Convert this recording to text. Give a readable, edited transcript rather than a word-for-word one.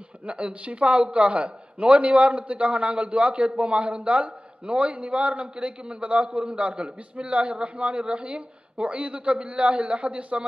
ஷிஃபாவுக்காக, நோய் நிவாரணத்துக்காக நாங்கள் துஆ கேட்போமாக இருந்தால் நோய் நிவாரணம் கிடைக்கும் என்பதாக கூறுகின்றார்கள். பிஸ்மில்லாஹிர் ரஹ்மானிர் ரஹீம். உஈதுக பில்லாஹில் அஹதி.